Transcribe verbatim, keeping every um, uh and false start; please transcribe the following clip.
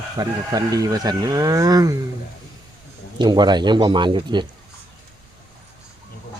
ฝันกับฝันดีว่าสันนะ ยังบ่ได้ยังบ่หมานอยู่ที่